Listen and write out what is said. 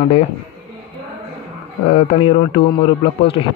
தனி ஒருவன் 2 ஒரு பிளாக் பஸ்டர்.